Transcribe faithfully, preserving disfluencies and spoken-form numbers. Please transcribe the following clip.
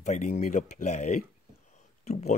Inviting me to play? You want